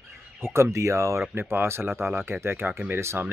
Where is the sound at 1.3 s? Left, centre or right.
Right.